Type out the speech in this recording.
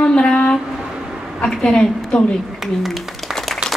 Mám rád a které tolik miluji.